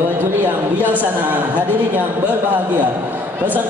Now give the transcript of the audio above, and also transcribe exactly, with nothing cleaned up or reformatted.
Dewan juri yang bijaksana, hadirin yang berbahagia. Peserta.